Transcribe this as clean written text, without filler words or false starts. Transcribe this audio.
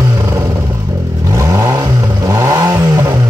(no speech)